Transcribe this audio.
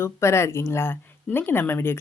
சூப்பராக இருக்கீங்களா? இன்றைக்கி நம்ம வீடியோ.